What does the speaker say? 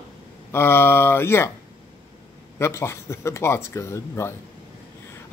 Yeah. That plot's good, right.